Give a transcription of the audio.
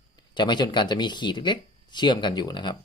จะไม่ชนกันจะมีขีดเล็กๆเชื่อมกันอยู่นะครับ